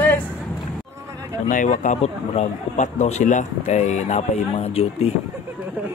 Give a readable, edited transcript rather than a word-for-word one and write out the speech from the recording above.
Unay wakabot, murag upat daw sila kay napay mga duty.